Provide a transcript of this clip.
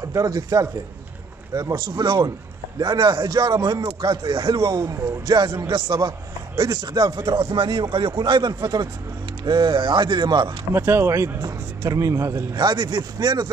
الدرجة الثالثة مرصوف الهون، لأنها حجارة مهمة وكانت حلوة وجاهزة مقصبة، عيد استخدام فترة عثمانية وقد يكون أيضا فترة عهد الإمارة. متى أعيد ترميم هذا؟ هذه في 32.